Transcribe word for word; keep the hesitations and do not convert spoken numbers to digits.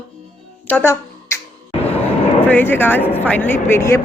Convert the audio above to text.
Tata. তো এই যে গাছ, ফাইনালি বেরিয়ে।